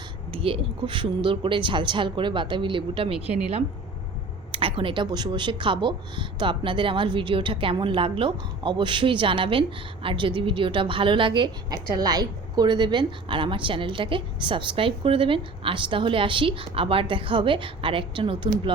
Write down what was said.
দিয়ে খুব সুন্দর করে ঝাল ঝাল করে বাতাবি লেবুটা মেখে নিলাম। এখন এটা বসে বসে খাবো। তো আপনাদের আমার ভিডিওটা কেমন লাগলো অবশ্যই জানাবেন, আর যদি ভিডিওটা ভালো লাগে একটা লাইক করে দেবেন, আর আমার চ্যানেলটাকে সাবস্ক্রাইব করে দেবেন। আজ তাহলে আসি, আবার দেখা হবে আর একটা নতুন ব্লগ।